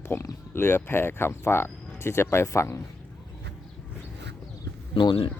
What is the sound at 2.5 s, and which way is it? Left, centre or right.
Speech, left.